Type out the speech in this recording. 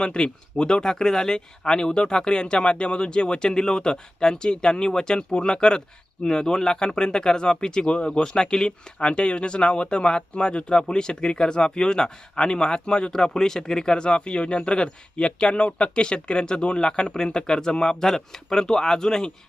मुख्यमंत्री उद्धव ठाकरे झाले आणि उद्धव ठाकरे यांच्या माध्यमातून जे वचन दिलं होतं त्यांनी वचन पूर्ण करत 2 लाखांपर्यंत कर्जमाफीची घोषणा केली आणि त्या योजनेचं नाव होतं महात्मा ज्योतिराव फुले शेतकरी कर्जमाफी योजना. आणि महात्मा ज्योतिराव फुले शेतकरी कर्जमाफी योजनेअंतर्गत 91% शेतकऱ्यांचं 2 लाखांपर्यंत कर्ज माफ झालं. परंतु अजूनही